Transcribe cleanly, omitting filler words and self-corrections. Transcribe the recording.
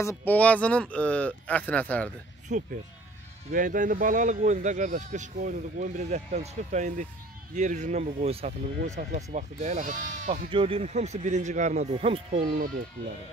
Boğazının əti nətərdir? Super. Yəni indi balalı qoyun da qardaş, qış qoyunudur, qoyun biraz ətdən çıxıb da indi yer üzündən bu qoyun satılır. Qoyun satılası vaxtı deyil axı. Bax bu gördüyün hamısı birinci qarına doğub, hamısı toğluna doğub bunların.